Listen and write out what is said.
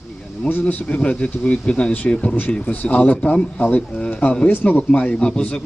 Ні, я не можу на собі брати таку відповідальність, що є порушення Конституції. Але там, а висновок має бути. Або.